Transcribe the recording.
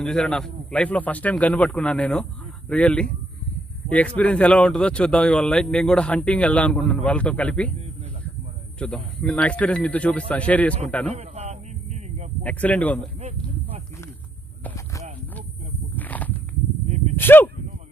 చూసారా, నా లైఫ్లో first time gun పట్టుకున్నాను నేను. రియల్లీ ఈ ఎక్స్పీరియన్స్ ఎలా ఉంటుందో చూద్దాం. ఇవాళ నైట్ నేను కూడా హంటింగ్ వెళ్దాం అనుకుంటున్నాను వాళ్ళతో కలిపి. చూద్దాం, నా ఎక్స్పీరియన్స్ మీతో చూపిస్తాను, షేర్ చేసుకుంటాను. ఎక్సలెంట్గా ఉంది.